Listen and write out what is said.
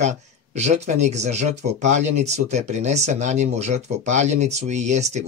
Žrtvenik za žrtvu paljenicu te prinese na njemu žrtvu paljenicu i jestivu.